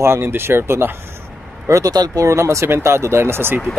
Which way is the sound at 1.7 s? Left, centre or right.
Right.